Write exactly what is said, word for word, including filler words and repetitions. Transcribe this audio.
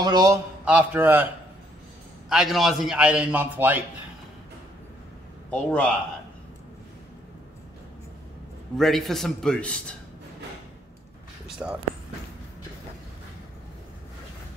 Commodore after a agonising eighteen month wait. All right. Ready for some boost. Restart.